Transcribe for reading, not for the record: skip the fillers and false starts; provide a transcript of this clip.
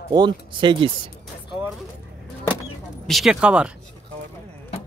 18. Бишкек кабар.